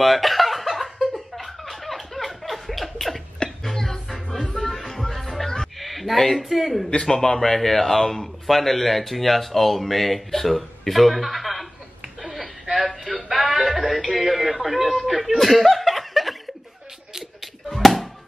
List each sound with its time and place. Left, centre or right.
0.0 s chuckle: centre
1.1 s a sound: centre
3.6 s music: centre
5.8 s speech: centre
7.0 s a man's voice: centre
7.5 s speech: centre
12.7 s music: centre
13.3 s music: centre
13.7 s a man's voice: centre
17.7 s music: centre